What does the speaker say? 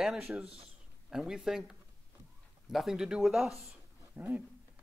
Vanishes, and we think nothing to do with us, right?